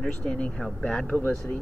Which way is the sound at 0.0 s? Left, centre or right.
Centre.